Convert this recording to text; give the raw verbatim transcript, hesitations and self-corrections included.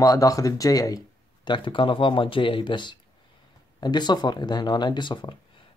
ما اخذ ال J A، اكتب Karnaugh map مال J A بس. عندي صفر، إذا هنا أنا عندي صفر.